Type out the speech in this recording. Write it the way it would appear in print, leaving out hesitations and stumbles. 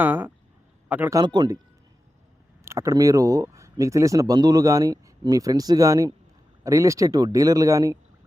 అక్కడ కనుక్కోండి. అక్కడ మీరు మీకు తెలిసిన బంధువులు కానీ, మీ ఫ్రెండ్స్ కానీ, రియల్ ఎస్టేట్ డీలర్లు కానీ.